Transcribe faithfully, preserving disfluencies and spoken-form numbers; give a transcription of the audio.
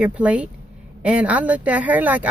Your plate? And I looked at her like